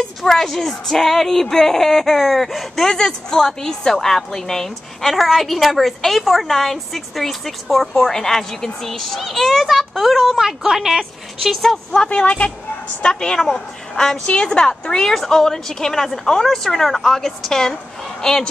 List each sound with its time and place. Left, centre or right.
0.2 s a woman's voice: centre
5.1 s a woman's voice: centre
10.3 s a woman's voice: centre
11.9 s speech: left
13.1 s a woman's voice: centre